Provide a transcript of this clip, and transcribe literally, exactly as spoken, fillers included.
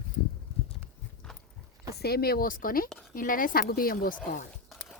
సేమియా పోసుకొని ఇంట్లోనే సగ్గుబియ్యం పోసుకోవాలి.